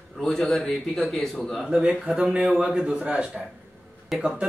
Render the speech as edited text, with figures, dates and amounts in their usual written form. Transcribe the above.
रोज अगर रेप ही का केस होगा। मतलब एक खत्म नहीं होगा कि दूसरा स्टार्ट। ये कब तक?